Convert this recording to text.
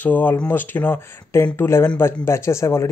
So almost 10 to 11 batches have already.